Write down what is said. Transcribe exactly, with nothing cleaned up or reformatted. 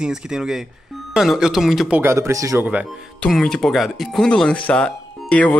Que tem no game. Mano, eu tô muito empolgado pra esse jogo, velho. Tô muito empolgado. E quando lançar, eu vou